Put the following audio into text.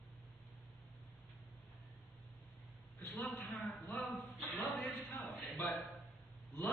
Because love is tough, but love